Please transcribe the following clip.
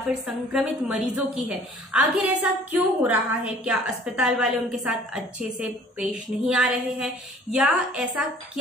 फिर संक्रमित मरीजों की है। आखिर ऐसा क्यों हो रहा है? क्या अस्पताल वाले उनके साथ अच्छे से पेश नहीं आ रहे हैं या ऐसा?